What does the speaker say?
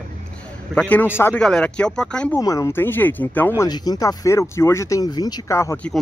Pra quem não sabe, galera, aqui é o Pacaembu, mano, não tem jeito. Então, mano, de quinta-feira, o que hoje tem 20 carros aqui.